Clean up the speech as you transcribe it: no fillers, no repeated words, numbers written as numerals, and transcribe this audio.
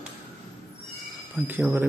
पंखी वगैरह।